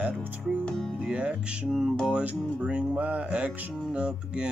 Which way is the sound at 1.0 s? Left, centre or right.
Right.